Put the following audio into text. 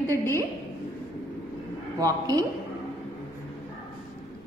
The day? Walking.